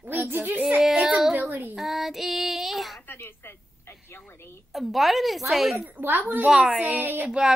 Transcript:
Wait, did you say it's ability? Oh, I thought you said agility. Why would it say? Why would it say?